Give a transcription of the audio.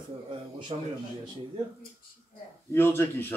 Koşamıyorum diye şey diyor. İyi olacak inşallah.